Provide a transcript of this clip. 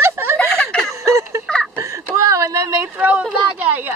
Whoa, and then they throw it back at you.